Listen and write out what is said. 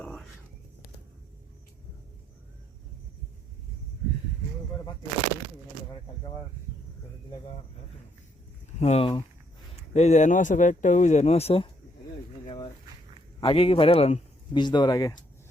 হ্যাঁ, এই যে এনো আছে কয়েকটা, ওই যে এনো আছে। আগে কি পারালাম বীজ দেওয়ার আগে?